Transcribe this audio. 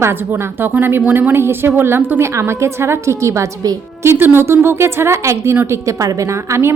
বাঁচবো না। তখন আমি মনে মনে হেসে বললাম, তুমি আমাকে ছাড়া ঠিকই বাঁচবে, কিন্তু নতুন বউকে ছাড়া একদিনও টিকতে পারবে না। আমি।